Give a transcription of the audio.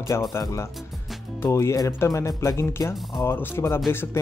क्या होता है अगला। तो ये एडेप्टर मैंने प्लग इन किया और उसके बाद आप देख सकते हैं।